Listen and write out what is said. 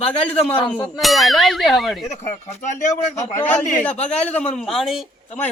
ભાગ આલી તમારો હું. નહીં, હાલ હાલ દે હવડી. એ તો ખર્ચો આલી દેવો પડે તો ભાગ આલી દે. ભાગ આલ્યો તમારો હું. પાણી. તમારી.